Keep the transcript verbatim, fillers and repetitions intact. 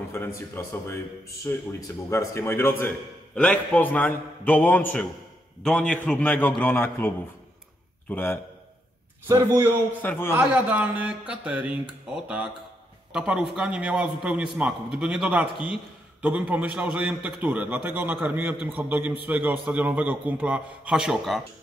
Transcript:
Konferencji prasowej przy ulicy Bułgarskiej. Moi drodzy, Lech Poznań dołączył do niechlubnego grona klubów, które Serwują, Serwują. A jadalny catering. O tak. Ta parówka nie miała zupełnie smaku. Gdyby nie dodatki, to bym pomyślał, że jem tekturę. Dlatego nakarmiłem tym hot dogiem swojego stadionowego kumpla Hasioka.